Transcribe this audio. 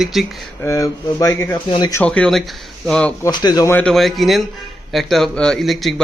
Electric bike আপনি অনেক শখের, অনেক কষ্টে জমায় টমায় কিনেন একটা ইলেকট্রিক।